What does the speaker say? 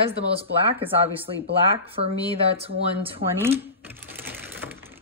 The most black is obviously black. For me, that's 120.